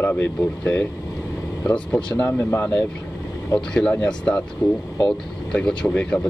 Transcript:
Prawej burty. Rozpoczynamy manewr odchylania statku od tego człowieka.